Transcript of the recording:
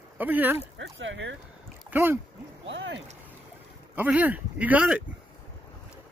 Over here. Eric's out here. Come on. He's blind. Over here. You got it.